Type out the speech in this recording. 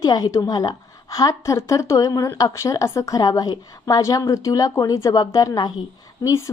आहे तुम्हाला. हात थरथरतोय म्हणून अक्षर असं खराब आहे. माझ्या मृत्यूला कोणी जबाबदार नाही. मी.